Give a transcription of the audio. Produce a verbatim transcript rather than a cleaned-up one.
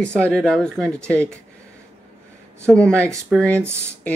Decided I was going to take some of my experience.